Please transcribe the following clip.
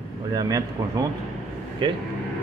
Alinhamento do conjunto, ok?